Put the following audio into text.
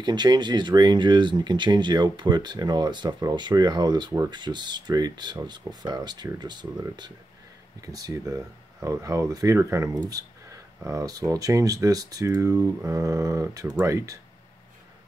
You can change these ranges and you can change the output and all that stuff, but I'll show you how this works just straight. I'll just go fast here just so that you can see how the fader kind of moves. So I'll change this to right.